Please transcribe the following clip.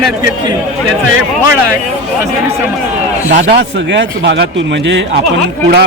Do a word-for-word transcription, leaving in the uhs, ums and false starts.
मेहनत घेतली त्याचं हे फळ आहे असं मी समजतो. दादा, सगळ्याच भागातून म्हणजे आपण कुडा.